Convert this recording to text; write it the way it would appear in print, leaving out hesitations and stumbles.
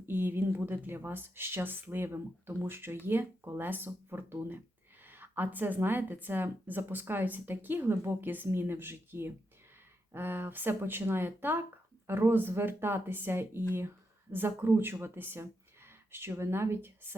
І він буде для вас щасливим, тому що є колесо фортуни. А це, знаєте, це запускаються такі глибокі зміни в житті. Все починає так розвертатися і закручуватися, що ви навіть